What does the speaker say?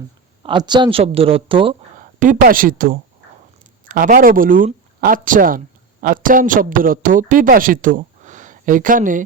আচ্চান শব্দের অর্থ পিপাসিত। আবারও বলুন আচ্চান। আচ্চান শব্দের অর্থ পিপাসিত। এখানে।